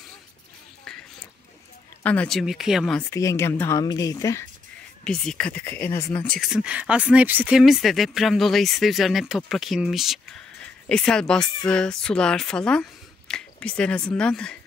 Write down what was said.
Anacığım yıkayamazdı. Yengem de hamileydi. Biz yıkadık, en azından çıksın. Aslında hepsi temiz de deprem dolayısıyla üzerine hep toprak inmiş. Esel bastı, sular falan. Biz de en azından.